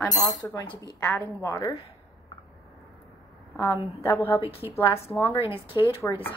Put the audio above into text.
I'm also going to be adding water. That will help it keep last longer in his cage where it is